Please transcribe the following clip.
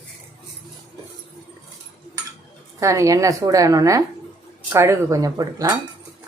எண்ணெய் சூடாகணுன்னு கடுகு கொஞ்சம் போட்டுக்கலாம்.